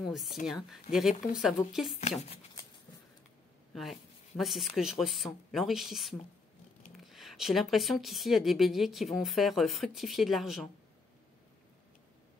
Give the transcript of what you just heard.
Aussi, hein, des réponses à vos questions. Ouais. Moi, c'est ce que je ressens, l'enrichissement. J'ai l'impression qu'ici, il y a des béliers qui vont faire fructifier de l'argent.